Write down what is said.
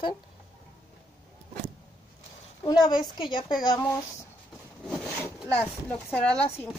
Una vez que ya pegamos lo que será las